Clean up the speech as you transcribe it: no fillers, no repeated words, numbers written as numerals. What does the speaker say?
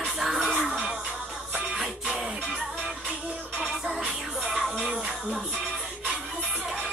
Some. I did. I need that booty.